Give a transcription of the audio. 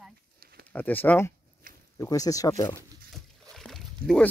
Atenção. Eu conheço esse chapéu. Duas.